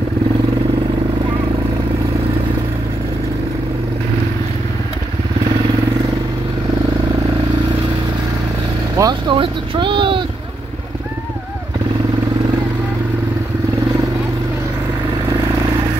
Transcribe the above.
Watch, don't hit the truck.